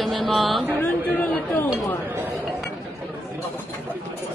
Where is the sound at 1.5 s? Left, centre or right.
Left.